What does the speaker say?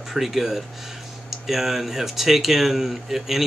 Pretty good, and have taken any